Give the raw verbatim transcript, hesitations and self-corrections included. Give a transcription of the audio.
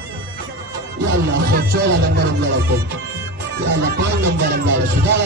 یا الله، خو چوده نمبر هم لاړه کو، یا الله، پنځ نمبر هم لاړه شو. دا.